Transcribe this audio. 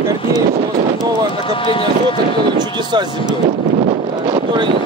Корней и всего остального накопления азота делают чудеса с землей, которые